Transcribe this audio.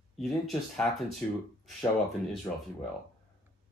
You didn't just happen to show up in Israel, if you will.